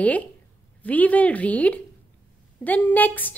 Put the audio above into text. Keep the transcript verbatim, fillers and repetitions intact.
We will read the next.